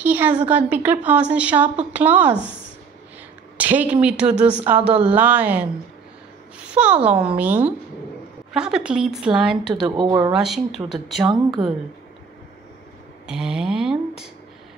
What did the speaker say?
He has got bigger paws and sharper claws. Take me to this other lion. Follow me. Rabbit leads lion to the over rushing through the jungle. And